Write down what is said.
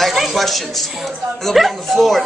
I have questions. And they'll be on the floor.